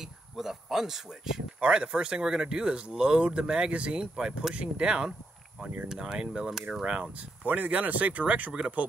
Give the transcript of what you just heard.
with a fun switch. All right, the first thing we're gonna do is load the magazine by pushing down on your 9mm rounds. Pointing the gun in a safe direction, we're gonna pull